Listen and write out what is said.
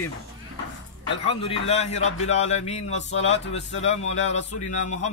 Elhamdülillahi Rabbil alemin ve salatu ve selamu ala Resulina Muhammed.